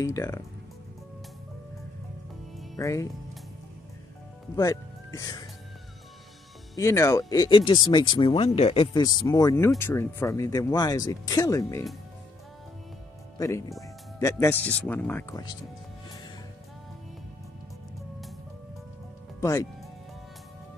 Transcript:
Of, right? But, you know, it just makes me wonder, if it's more nutrient for me, then why is it killing me? But anyway, that's just one of my questions. But